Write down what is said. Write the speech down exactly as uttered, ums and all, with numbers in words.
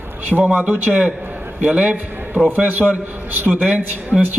Și vom aduce elevi, profesori, studenți în